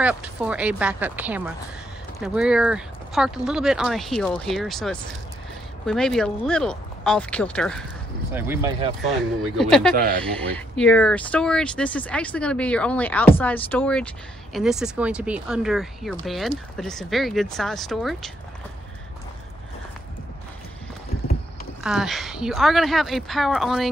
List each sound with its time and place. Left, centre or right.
0.0 s speech: centre
9.9 s speech: right
10.2 s speech: centre
21.8 s speech: centre